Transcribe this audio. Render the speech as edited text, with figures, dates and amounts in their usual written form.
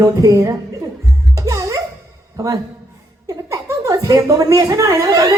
โดนเทนะ อย่านะ ทำไม อย่ามาแตะต้องตัวฉัน เตรียมตัวเป็นเมียฉันได้นะตอนนี้